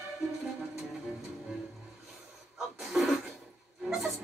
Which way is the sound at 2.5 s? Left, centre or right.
Centre.